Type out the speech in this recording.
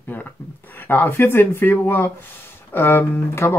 Ja, am 14. Februar kam